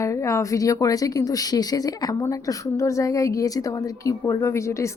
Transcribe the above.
আর video করেছি, কিন্তু শেষে যে এমন একটা সুন্দর জায়গায় গিয়েছি তোমাদের কি বলবো, ভিডিওটা।